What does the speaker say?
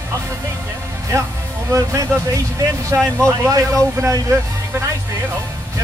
Achter het lintje? Ja, op het moment dat er incidenten zijn, mogen wij het overnemen. Ik ben ijsbeer ook.